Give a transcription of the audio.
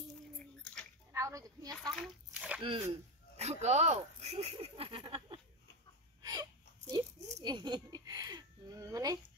ក្តៅដូចតែគ្នាសោះណា អឺកូមកនេះ។